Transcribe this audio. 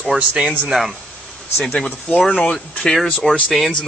Or stains in them. Same thing with the floor, no tears or stains in